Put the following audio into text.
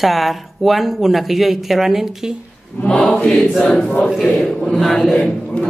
Tar wan wuna ke yoi keranin ki. Moki dzan foke unalem.